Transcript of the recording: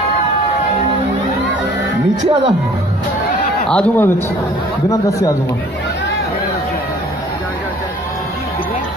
नीचे आ जा, आ जाऊंगा बिच बिना दसे आ जाऊंगा।